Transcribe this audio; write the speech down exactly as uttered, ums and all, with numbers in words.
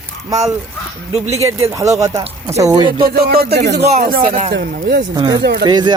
মাল ডুপ্লিকেট দিয়ে ভালো কথা। আচ্ছা, ওই- তো- তো- তোর তো কিছু কোয়া হচ্ছে না। দেবেন না, বুঝেছেন? হ্যাঁ, পেজে।